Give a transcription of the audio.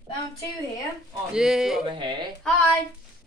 Found two here. Oh, there's two over here. Hi.